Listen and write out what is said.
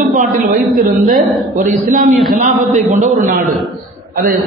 கட்டுப்பாட்டில் வைத்திருந்த ஒரு இஸ்லாமிய ஹிலாஃபத்தை கொண்ட ஒரு நாடு. அதை.